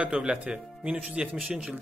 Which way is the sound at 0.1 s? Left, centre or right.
Right.